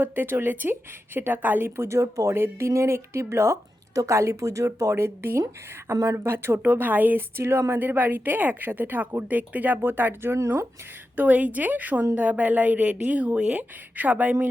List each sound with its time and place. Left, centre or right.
0.0 s speech: right
1.7 s speech: right
2.3 s speech: right
2.6 s speech: right
7.3 s speech: right
7.7 s speech: right